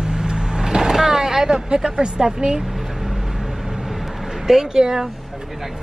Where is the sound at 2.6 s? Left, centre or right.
Centre.